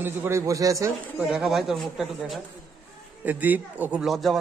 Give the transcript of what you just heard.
নিচু করেই বসে আছে। তো দেখা ভাই, তোর মুখটা একটু দেখা। এ দীপ, ও খুব লজ্জা।